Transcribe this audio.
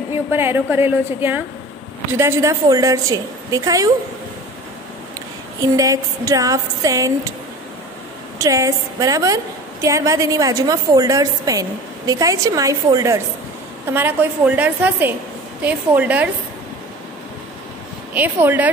ની ઉપર એરો કરેલો છે, ત્યાં જુદા જુદા ફોલ્ડર છે. દેખાયું? ઇન્ડેક્સ, ડ્રાફ્ટ, સેન્ટ, ટ્રેસ, બરાબર? ત્યારબાદ એની બાજુમાં ફોલ્ડર્સ પેન દેખાય છે, my folders. તમારા કોઈ ફોલ્ડર્સ હશે તો એ ફોલ્ડર્સ.